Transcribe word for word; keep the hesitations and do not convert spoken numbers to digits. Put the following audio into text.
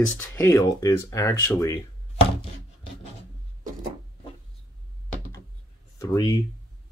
His tail is actually three.